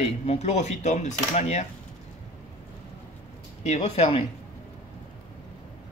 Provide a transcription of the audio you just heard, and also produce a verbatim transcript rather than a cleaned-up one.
Mon chlorophytum de cette manière et refermer.